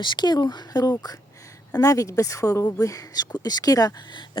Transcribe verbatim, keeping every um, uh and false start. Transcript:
Шкіру рук, навіть без хвороби, шкіра.